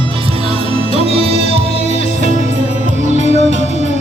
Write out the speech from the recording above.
동이 우리.